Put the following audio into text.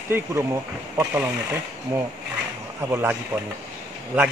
त्यही कुरो म पत्ता लगाउन चाहिँ म अब लागि पर्ने।